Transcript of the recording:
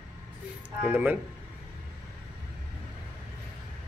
Teman-teman.